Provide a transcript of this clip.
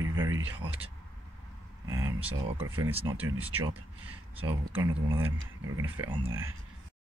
Very hot. So I've got a feeling it's not doing its job. So I've got another one of them that we're going to fit on there.